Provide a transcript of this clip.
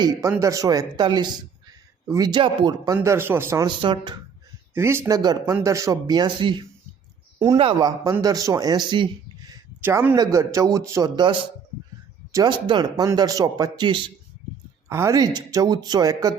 1541, Vijapur 1567, Visnagar 1582, Unava 1580, Jamnagar 1410, Jasdan 1525, Harij 1431.